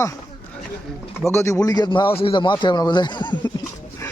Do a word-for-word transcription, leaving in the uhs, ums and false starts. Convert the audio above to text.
ભગવતી ભૂલી ગયા તો આવશે સીધા માથે હમણાં બધા.